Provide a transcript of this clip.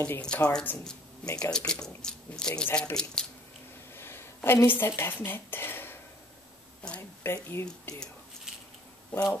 And cards and make other people and things happy. I miss that Baphomet. I bet you do. Well,